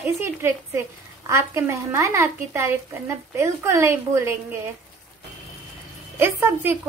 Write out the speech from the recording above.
इसी ट्रिक से आपके मेहमान आपकी तारीफ करना बिल्कुल नहीं भूलेंगे। इस सब्जी को।